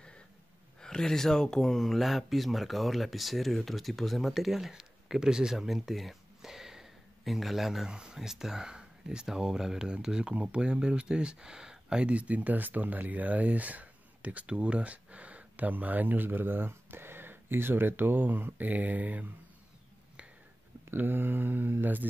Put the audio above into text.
Realizado con lápiz, marcador, lapicero y otros tipos de materiales que precisamente engalanan esta obra, ¿verdad? Entonces, como pueden ver ustedes, hay distintas tonalidades, texturas, tamaños, ¿verdad? Y sobre todo las